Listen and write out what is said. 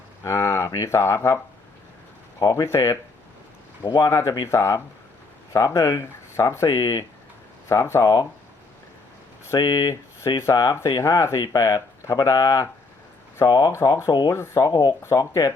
มี3ครับ ของพิเศษ ผมว่าน่าจะมี3 3 1 3 4 3 2 4 4 3 4 5 4 8 ธรรมดา 2 2 0 2 6 2 7